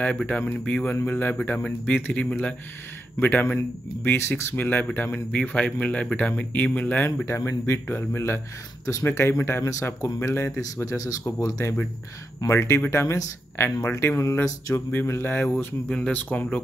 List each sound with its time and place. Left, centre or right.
0.4 s speech: left
7.2 s speech: left
13.0 s speech: left; by 16.6 s centre